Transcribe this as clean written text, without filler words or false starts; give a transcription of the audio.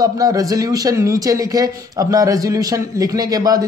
अपना रेजोल्यूशन नीचे लिखे। अपना रेजोल्यूशन लिखने के बाद।